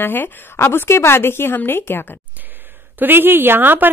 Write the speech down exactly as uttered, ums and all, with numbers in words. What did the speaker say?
है। अब उसके बाद देखिए हमने क्या करना, तो देखिए यहाँ पर।